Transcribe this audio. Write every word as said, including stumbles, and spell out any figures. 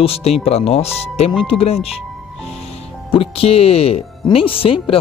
Deus tem para nós é muito grande. Porque nem sempre